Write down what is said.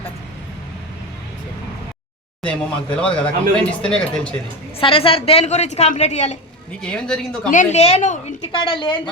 ఏమో మాకు తెలియదు కదా, కంప్లైంట్ ఇస్తేనే కదా తెలిసేది. సరే సార్, దేని గురించి కంప్లైంట్ ఇవ్వాలి? నీకు ఏం జరిగిందో నేను కంప్లైంట్. లేను, ఇంటికాడ లేను.